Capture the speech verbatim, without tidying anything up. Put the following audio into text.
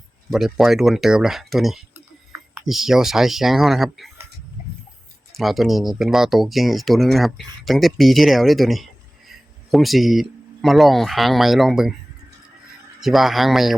บ่ได้ปล่อยโดนเติบละตัวนี้ อีเขียวสายแข็งเฮานะครับ ว่าวตัวนี้นี่เป็นว่าวโตเก่งอีกตัวหนึงนะครับ ตั้งแต่ปีที่แล้วเลยตัวนี้ ผมสิมาลองหางใหม่ลองเบิ่ง ที่ว่าหางใหม่